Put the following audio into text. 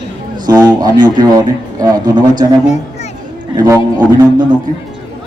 So আমি ওকে অনেক ধন্যবাদ জানাবো এবং অভিনন্দন ওকে।